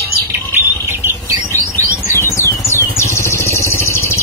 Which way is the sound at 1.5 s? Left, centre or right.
Left.